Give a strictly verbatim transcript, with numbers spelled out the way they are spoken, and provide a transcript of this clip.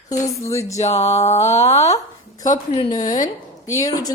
Hızlıca köprünün diğer ucuna.